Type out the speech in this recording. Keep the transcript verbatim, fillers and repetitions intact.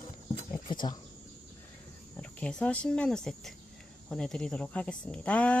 예쁘죠? 이렇게 해서 십만 원 세트 보내드리도록 하겠습니다.